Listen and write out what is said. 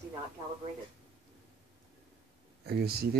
Not calibrated. You see.